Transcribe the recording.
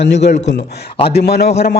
കേൾക്കുന്നു. അതിമനോഹരമായ.